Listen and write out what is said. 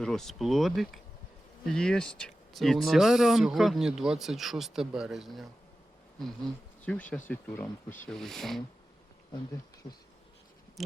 Розплодик є. І Це у ця нас рамка. сьогодні 26 березня. Угу. Цю зараз і ту рамку ще витягну. А де щось?